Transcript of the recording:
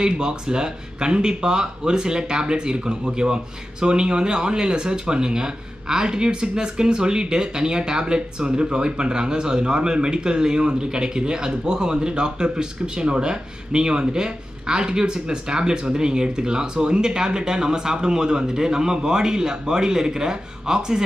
Eight பாக்ஸில் கண்டிப்பாக ஒரு சில டேப்லெட்ஸ் இருக்கணும், ஓகேவா? ஸோ நீங்கள் வந்து ஆன்லைனில் சர்ச் பண்ணுங்கள், ஆல்டிடியூட் சிக்னஸ்க்குன்னு சொல்லிட்டு தனியாக டேப்லெட்ஸ் வந்துட்டு ப்ரொவைட் பண்ணுறாங்க. ஸோ அது நார்மல் மெடிக்கல்லையும் வந்துட்டு கிடைக்கிது. அது போக வந்துட்டு டாக்டர் ப்ரிஸ்கிரிப்ஷனோட நீங்கள் வந்துட்டு altitude sickness tablets வந்துட்டு நீங்கள் எடுத்துக்கலாம். ஸோ இந்த டேப்லெட்டை நம்ம சாப்பிடும்போது வந்துட்டு நம்ம பாடியில் இருக்கிற ஆக்சிஜன்